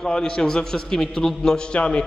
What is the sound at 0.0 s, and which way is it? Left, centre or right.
A man's voice, centre.